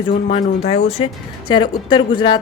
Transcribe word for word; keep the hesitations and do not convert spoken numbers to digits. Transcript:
ઝોનમાં નોંધાયો છે, જ્યારે ઉત્તર ગુજરાત.